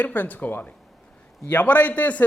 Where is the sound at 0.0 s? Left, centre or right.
Left.